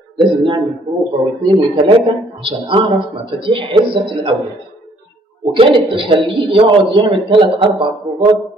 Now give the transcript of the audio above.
لازم نعمل بروفة واثنين وثلاثة عشان أعرف مفاتيح عزت الأول. وكانت تخليه يقعد يعمل ثلاث أربع بروفات.